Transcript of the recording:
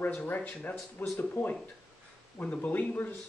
Resurrection. That was the point. When the believers